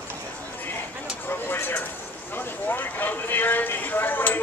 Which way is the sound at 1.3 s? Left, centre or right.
Left.